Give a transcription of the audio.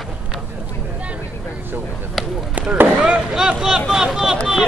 Up, up, up, up, up.